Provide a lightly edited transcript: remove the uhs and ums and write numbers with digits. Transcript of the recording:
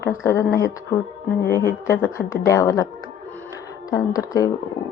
असलं त्यांना हेच फ्रूट म्हणजे हे त्याचं खाद्य द्यावं लागतं. त्यानंतर ते.